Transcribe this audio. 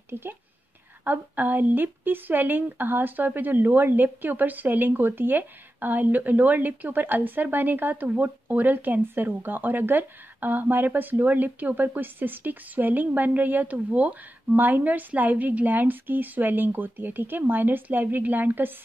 ठीक है। अब लिप की स्वेलिंग, ख़ास तौर पे जो लोअर लिप के ऊपर स्वेलिंग होती है, लोअर लिप के ऊपर अल्सर बनेगा तो वो ओरल कैंसर होगा। और अगर हमारे पास लोअर लिप के ऊपर कोई सिस्टिक स्वेलिंग बन रही है तो वो minor salivary glands की स्वेलिंग होती है, ठीक है। Minor salivary gland का